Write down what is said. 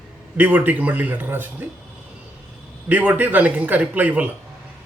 డిఓటీకి మళ్ళీ లెటర్ రాసింది. డిఓటీ దానికి ఇంకా రిప్లై ఇవ్వాల.